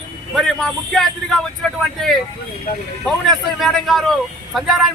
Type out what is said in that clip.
మరి మా ముఖ్య అతిథిగా వచ్చినటువంటి town SI madam గారు సంధ్యారాణి.